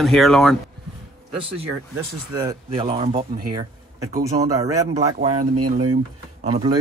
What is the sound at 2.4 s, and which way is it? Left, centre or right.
Speech, centre.